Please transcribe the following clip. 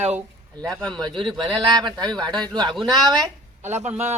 એટલે પણ મજૂરી ભલે લાયા, પણ તમે વાઢો એટલું આગું ના આવે. અલા પણ.